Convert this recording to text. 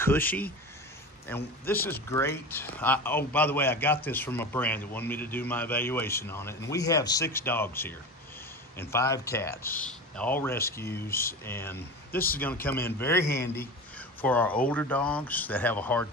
Kusshi. And this is great. Oh, by the way, I got this from a brand that wanted me to do my evaluation on it. And we have 6 dogs here and 5 cats, all rescues. And this is going to come in very handy for our older dogs that have a hard